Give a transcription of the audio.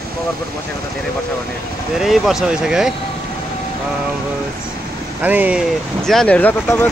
मगरकोट बसेको त धेरै वर्ष भने। धेरै वर्ष भइसक्यो है। अनि ज्यान हेर्दा त तपाईँ।